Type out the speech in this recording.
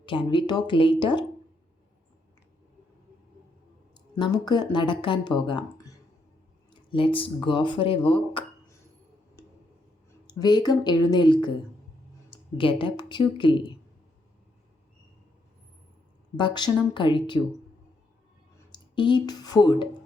Can we talk later? നമുക്ക് നടക്കാൻ പോകാം. Let's go for a walk. വേഗം എഴുന്നേൽക്ക്. Get up quickly. ഭക്ഷണം കഴിക്കൂ. Eat food.